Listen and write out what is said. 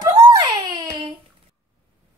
Boy!